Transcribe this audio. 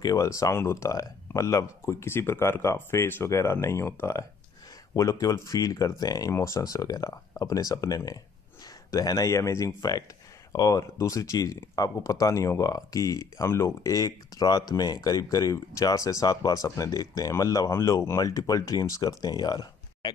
केवल साउंड होता है, मतलब कोई किसी प्रकार का फेस वगैरह नहीं होता है। वो लोग केवल फील करते हैं इमोशंस वगैरह अपने सपने में। तो है ना ये अमेजिंग फैक्ट। और दूसरी चीज़ आपको पता नहीं होगा कि हम लोग एक रात में करीब करीब 4 से 7 बार सपने देखते हैं, मतलब हम लोग मल्टीपल ड्रीम्स करते हैं यार।